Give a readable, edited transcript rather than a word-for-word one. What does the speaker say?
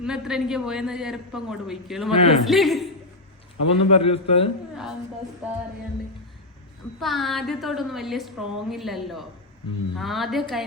ഇന്ന് എത്ര എനിക്ക് പോയെന്ന് വിചാരിപ്പം അങ്ങോട്ട് പോയിക്കോളൂ മദ്രസിലേക്ക്. അപ്പൊ ഒന്നും പറയില്ല ഉസ്താദ്. എന്താ ഉസ്താദ് അറിയാണ്ട്? ഇപ്പൊ ആദ്യത്തോടൊന്നും വലിയ സ്ട്രോങ് ഇല്ലല്ലോ. ആദ്യമൊക്കെ.